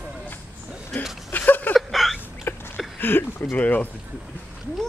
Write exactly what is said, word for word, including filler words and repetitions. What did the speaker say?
Ko dvoje opet.